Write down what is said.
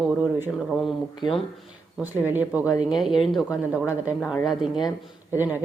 ஒரு ஒரு விஷயம் ரொம்ப முக்கியம். மோஸ்ட்லி வெளியே போகாதீங்க. எழுந்து உட்காந்துருந்தா கூட அந்த டைமில் அழாதீங்க. எதுவும்.